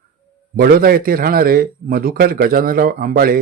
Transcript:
बडोदा येथे राहणारे मधुकर गजाननराव आंबाळे.